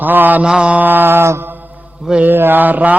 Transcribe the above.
Dānā veramaṇī